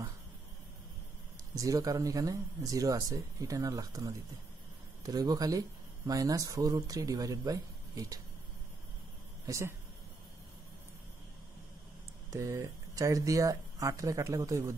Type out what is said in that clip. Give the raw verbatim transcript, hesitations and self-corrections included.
Zero কারণ এখানে zero আছে এটা না লাগতো না দিতে তো রইব খালি minus four root three divided by eight হয়েছে তে চার দিয়া আটরে কাটলে কত হইব?